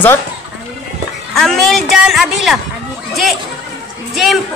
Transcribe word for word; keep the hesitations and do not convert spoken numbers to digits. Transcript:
Zach? Amil Jan Abila. J. Jim.